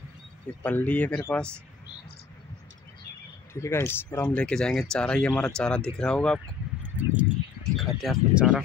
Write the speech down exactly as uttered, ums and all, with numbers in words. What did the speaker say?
ये पल्ली है मेरे पास, ठीक है गाइस। और हम लेके जाएंगे चारा। ये हमारा चारा दिख रहा होगा आपको, दिखाते हैं आपको चारा।